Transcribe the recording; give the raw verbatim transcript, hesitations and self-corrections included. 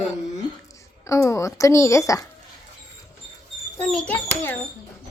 โอ้ตัวนี้เด้อสะ ตัวนี้จักอหย่าง